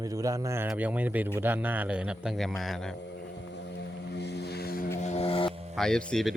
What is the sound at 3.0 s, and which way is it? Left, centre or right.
Vehicle, left.